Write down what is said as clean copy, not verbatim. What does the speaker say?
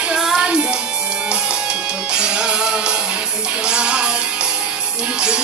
Bangsa, kupertahankan kau.